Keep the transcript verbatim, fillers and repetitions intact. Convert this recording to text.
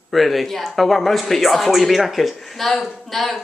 Really? Yeah. Oh wow, most people, I thought you'd be knackered. No, no.